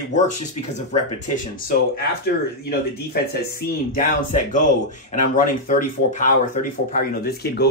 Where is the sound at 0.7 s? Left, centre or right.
Left.